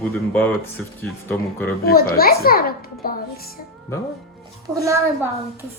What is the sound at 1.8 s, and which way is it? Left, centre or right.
A child's voice, left.